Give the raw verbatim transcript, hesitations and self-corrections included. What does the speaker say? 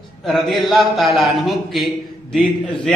रज़ी अल्लाह ताला अन्हु की।